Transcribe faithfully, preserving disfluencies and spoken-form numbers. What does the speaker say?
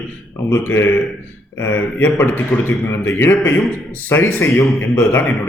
உங்களுக்கு ஏற்படுத்தி கொடுத்திருக்கிற அந்த இழப்பையும் சரி செய்யும் என்பதுதான் என்னுடைய.